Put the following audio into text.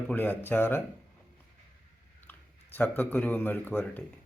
പുളി അച്ചാറ്, ചക്കക്കുരു മെഴുക്ക് പുരട്ടി.